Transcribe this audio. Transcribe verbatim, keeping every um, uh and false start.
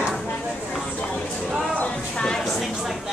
Tags, things like that.